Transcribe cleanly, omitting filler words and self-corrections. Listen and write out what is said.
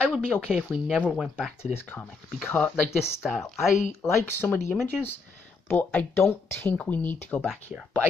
I would be okay if we never went back to this comic, because, like, this style. I like some of the images, but I don't think we need to go back here. But I